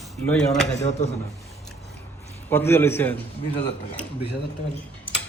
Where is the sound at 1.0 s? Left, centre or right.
Left.